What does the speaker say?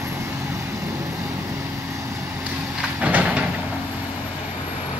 (no speech)